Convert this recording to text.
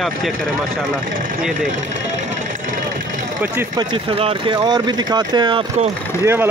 आप चेक करें माशाल्लाह, ये देखें 25-25 हज़ार के। और भी दिखाते हैं आपको ये वाला।